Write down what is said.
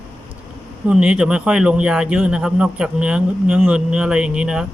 รุ่นนี้จะไม่ค่อยลงยาเยอะนะครับ นอกจากเนื้อเงินเนื้ออะไรอย่างนี้นะ